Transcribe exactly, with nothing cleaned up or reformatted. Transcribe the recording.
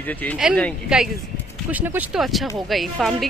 And guys कुछ ना कुछ तो अच्छा होगा ही। Pharm D.